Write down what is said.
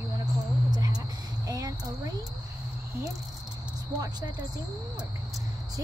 You want to call it. It's a hat and a ring and this watch that doesn't even work. See?